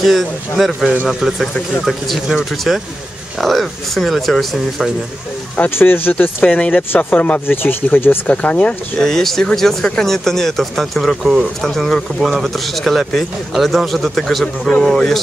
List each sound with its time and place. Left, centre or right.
0.0 s speech: centre
1.2 s speech: centre
5.7 s speech: left
6.2 s speech: left
8.3 s speech: left; by 15.1 s centre